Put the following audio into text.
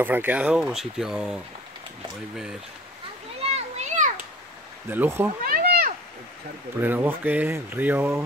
Franqueado, un sitio, como podéis ver, de lujo, pleno bosque, río.